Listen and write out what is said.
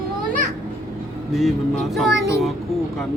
นู้นน่ะ นี่มันมาสองตัวคู่กัน